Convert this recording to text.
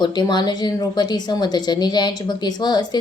कोटी मालोजी नृपती समर्थ चरणी जयांची भक्ती स्वहस्ते.